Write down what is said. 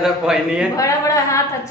पहनी है। बड़ा बड़ा हाथ।